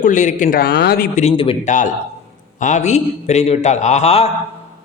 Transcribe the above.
இருக்கின்ற ஆவி பிரிந்து விட்டால், ஆவி பிரிந்து விட்டால், ஆஹா.